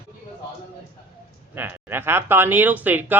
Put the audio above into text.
นะครับ ตอนนี้ลูกศิษย์ก็